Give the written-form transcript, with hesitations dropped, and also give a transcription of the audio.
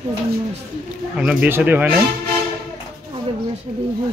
এই জন্য আসছি। আপনার বিয়ে শাদী হয় নাই? আগে বিয়ে শাদী।